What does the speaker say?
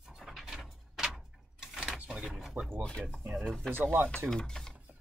Just want to give you a quick look at, yeah, there's a lot to